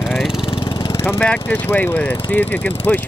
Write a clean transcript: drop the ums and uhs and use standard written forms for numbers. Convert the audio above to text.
All right. Come back this way with it. See if you can push.